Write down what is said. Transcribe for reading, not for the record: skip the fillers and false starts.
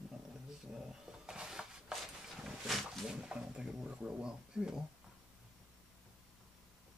I don't think it'd work real well. Maybe it will.